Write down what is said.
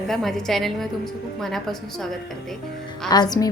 माझ्या चॅनलमध्ये तुमचं खूप मनापासून स्वागत करते. आज मी